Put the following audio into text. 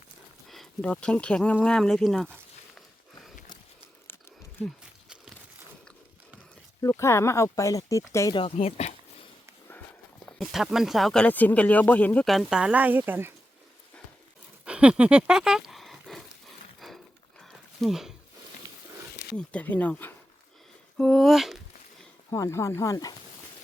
ดอกแข็งๆงามๆเลยพี่น้อง ลูกค้ามาเอาไปละติดใจดอกเห็ด ทับมันสาวกาฬสินธุ์ก็เลี้ยวบ่เห็นคือกันตาลายคือกัน นี่ นี่จ้ะพี่น้อง โอ้ย ห่อนห่อนห่อน